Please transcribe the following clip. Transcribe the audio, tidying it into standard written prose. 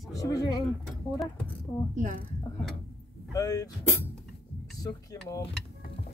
Should we do it in order? Or No. Okay. Age, suck your mom.